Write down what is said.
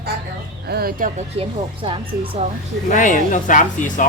เออ เจ้าก็เขียน 6342 ขีด ไม่ มันต้อง 342